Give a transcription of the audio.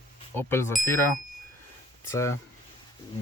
Opel Zafira C.